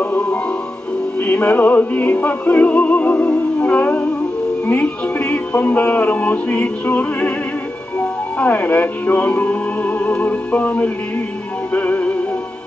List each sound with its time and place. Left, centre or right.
1.2 s music: left
8.0 s speech: left
11.7 s music: left